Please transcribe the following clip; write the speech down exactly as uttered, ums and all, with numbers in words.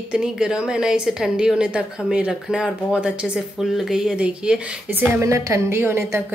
इतनी गर्म है ना, इसे ठंडी होने तक हमें रखना है और बहुत अच्छे से फूल गई है। देखिए इसे हमें ना ठंडी होने तक।